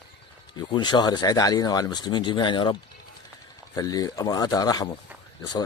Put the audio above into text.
يكون شهر سعيد علينا وعلى المسلمين جميعا يا رب. فاللي ما قطع رحمه.